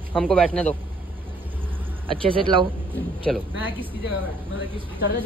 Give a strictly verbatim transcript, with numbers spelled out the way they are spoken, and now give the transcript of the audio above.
हमको बैठने दो, अच्छे से चलाओ। चलो। मैं किसकी जगह बैठ, मतलब किसकी?